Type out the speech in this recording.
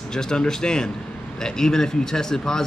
Just understand that even if you tested positive,